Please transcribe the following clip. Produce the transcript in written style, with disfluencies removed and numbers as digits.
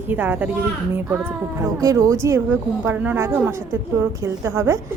কি তাড়াতাড়ি যদি ঘুমিয়ে পড়ে তো খুব ভালো। ওকে রোজই এভাবে ঘুম পাড়ানোর আগে আমার সাথে একটু ওর খেলতে হবে।